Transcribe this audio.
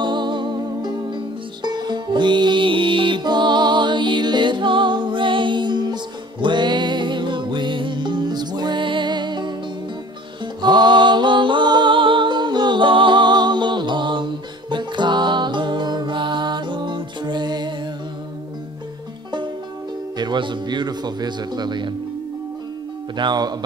Weep all ye little rains, wail, winds, wail, all along, along, along the Colorado Trail. It was a beautiful visit, Lillian. But now